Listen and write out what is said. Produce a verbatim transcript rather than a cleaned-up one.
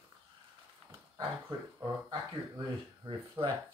adequate or accurately reflect.